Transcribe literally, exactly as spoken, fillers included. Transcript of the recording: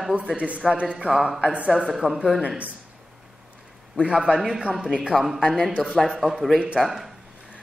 The discarded car and sells the components. We have a new company come, an end-of-life operator.